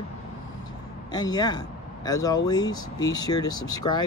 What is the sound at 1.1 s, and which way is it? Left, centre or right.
Speech, centre.